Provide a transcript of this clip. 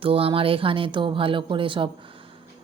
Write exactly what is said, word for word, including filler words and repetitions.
তো আমার এখানে তো ভালো করে সব।